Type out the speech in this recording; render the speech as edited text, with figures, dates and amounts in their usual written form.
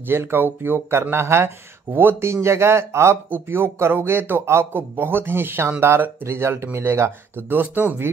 Jail का उपयोग करना है। वो 3 जगह आप उपयोग करोगे तो आपको बहुत ही शानदार रिजल्ट मिलेगा। तो दोस्तों।